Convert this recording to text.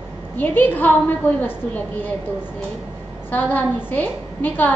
यदि घाव में कोई वस्तु लगी है तो उसे सावधानी से निकाल।